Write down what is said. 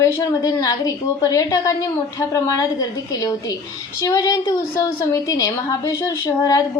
महाबळेश्वरमधील नागरिक व पर्यटकांनी मोठ्या प्रमाणात गर्दी केली होती. शिवजयंती उत्सव समितीने महाबळेश्वर शहरात.